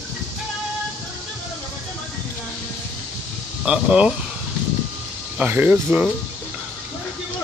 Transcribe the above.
Uh-oh. I hear some.